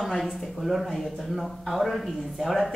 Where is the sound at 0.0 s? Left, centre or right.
Centre.